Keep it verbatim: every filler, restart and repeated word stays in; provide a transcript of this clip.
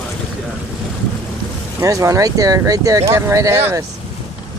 There's one right there, right there, Yeah, Kevin, right ahead of us.